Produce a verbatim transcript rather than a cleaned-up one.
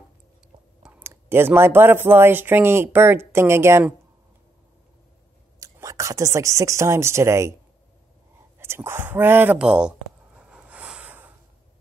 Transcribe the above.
There's my butterfly stringy bird thing again. Oh my God, that's like six times today. That's incredible.